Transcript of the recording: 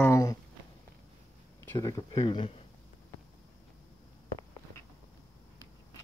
On to the computer.